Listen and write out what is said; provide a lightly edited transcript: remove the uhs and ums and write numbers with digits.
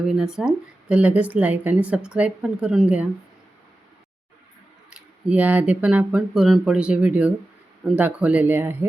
नवीन असाल तर लगेच लाईक आणि सबस्क्राईब पण करून घ्या. याआधी पण आपण पुरणपोळीचे व्हिडिओ दाखवलेले आहेत.